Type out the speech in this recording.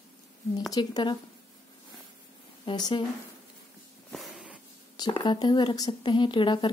नीचे की तरफ ऐसे चिपकाते हुए रख सकते हैं, टेढ़ा कर।